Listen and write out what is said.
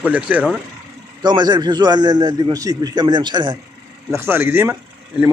Collecteur هنا تو مازال باش نزوها ال diagnostic باش يكمل يمسح لها الأخطاء القديمة. اللي.